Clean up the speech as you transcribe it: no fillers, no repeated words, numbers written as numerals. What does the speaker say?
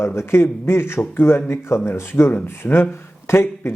Birçok güvenlik kamerası görüntüsünü tek bir